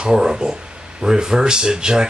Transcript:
Horrible. Reverse ejaculation.